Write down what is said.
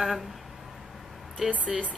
This is